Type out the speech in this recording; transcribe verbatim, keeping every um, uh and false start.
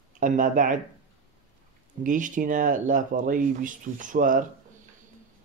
أما بعد، گەیشتینە لاپەڕەی بیست و چوار.